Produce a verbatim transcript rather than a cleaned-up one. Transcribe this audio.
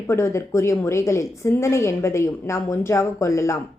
வெளிப்படுவதற்குரிய முறைகளில் சிந்தனை என்பதையும் நாம் ஒன்றாகக் கொள்ளலாம்.